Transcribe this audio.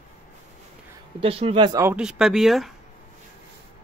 Und der Stuhl war es auch nicht bei mir.